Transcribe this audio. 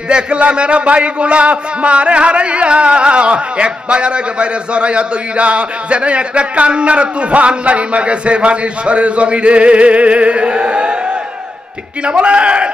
দেখলাম এরা ভাইগুলা মারে হারাইয়া এক ভাই আর এক বাইরে জড়াইয়া দইরা যেন একটা কান্নার তুফান নাইমা গেছে বানেশ্বরের জমিনে। ঠিক কিনা বলেন?